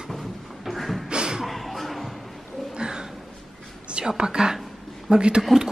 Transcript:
Все, пока. Маргарита, куртку.